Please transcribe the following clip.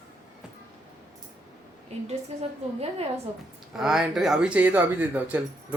Interest के साथ हो गया तेरा सब? हाँ, इंटरेस्ट अभी चाहिए तो अभी देता हूँ, चल.